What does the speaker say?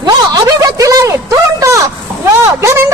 यो अभिव्यक्तिलाई तुरन्त यो ज्ञानेन्द्र।